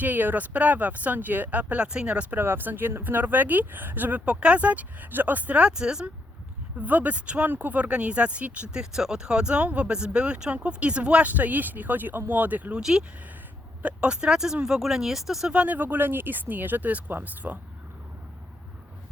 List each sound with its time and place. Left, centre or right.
0.0 s speech: right
2.3 s speech: right; by 6.1 s centre
6.7 s speech: right
8.8 s speech: centre; by 12.8 s right
12.8 s speech: centre
15.5 s speech: right